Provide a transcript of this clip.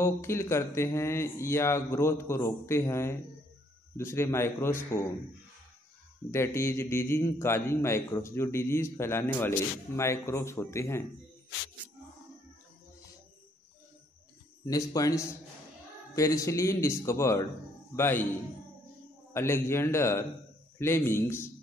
किल करते हैं या ग्रोथ को रोकते हैं दूसरे माइक्रोब्स को, that is disease causing microbes, जो डिजीज फैलाने वाले माइक्रोब्स होते हैं। Next points, penicillin discovered by Alexander Fleming's.